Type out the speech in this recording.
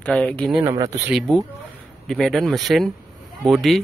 Kayak gini 600.000 di Medan, mesin, body.